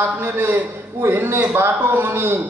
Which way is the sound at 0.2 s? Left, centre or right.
Right.